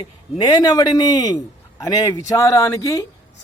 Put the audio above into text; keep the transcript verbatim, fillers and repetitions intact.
నేనెవడిని అనే విచారానికి.